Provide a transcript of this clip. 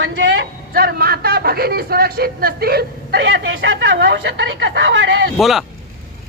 म्हणजे जर माता भगिनी सुरक्षित नसतील तर या देशाचा वंश तरी कसा वाढेल? बोला.